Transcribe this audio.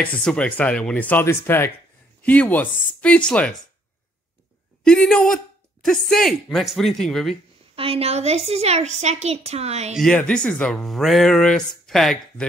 Max is super excited. When he saw this pack, he was speechless. He didn't know what to say. Max, what do you think, baby? I know, this is our second time. Yeah, this is the rarest pack.